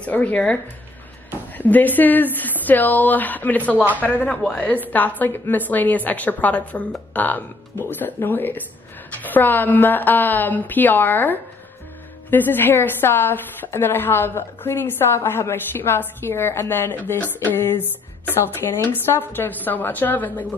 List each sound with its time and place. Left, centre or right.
0.0 s a woman's voice: centre